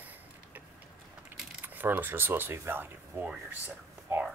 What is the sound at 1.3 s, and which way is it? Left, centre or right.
Keys jangling, right.